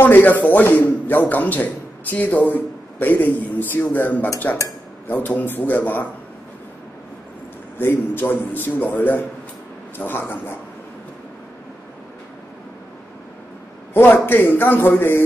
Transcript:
當你嘅火焰有感情，知道俾你燃燒嘅物質有痛苦嘅話，你唔再燃燒落去咧，就黑暗啦。好啊，既然間佢哋。